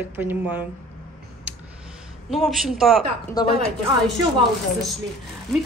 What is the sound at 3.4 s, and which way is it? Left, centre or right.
Speech, centre.